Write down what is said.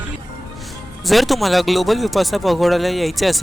जर तुम्हाला ग्लोबल विपासना पगोडाला यायचे असेल.